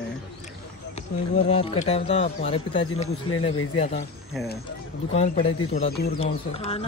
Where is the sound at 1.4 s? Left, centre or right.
Centre.